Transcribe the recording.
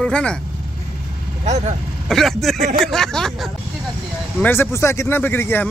उठा ना। मेरे से पूछता है कितना बिक्री किया है।